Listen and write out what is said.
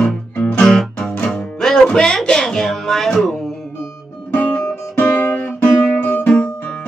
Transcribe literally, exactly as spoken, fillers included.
Well, when can get my own.